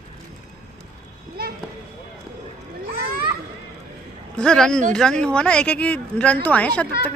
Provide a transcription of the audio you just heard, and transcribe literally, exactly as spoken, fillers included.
Run run हुआ ना, एक एक ही रन तो आए शायद अब तक।